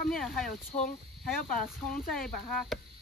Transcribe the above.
上面还有葱，还要把葱再把它。